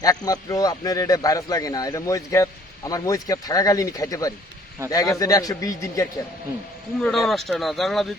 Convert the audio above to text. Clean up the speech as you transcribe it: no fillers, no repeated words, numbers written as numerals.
একমাত্র আপনার এটা ভাইরাস লাগে না, এটা মরিচ ক্ষেত, আমার মরিচ ক্ষেত থাকাকালীনই খাইতে পারি। দেখা গেছে এটা 120 দিনকার ক্ষেত। কুমড়োটাও নষ্ট হয় না, জাংলা।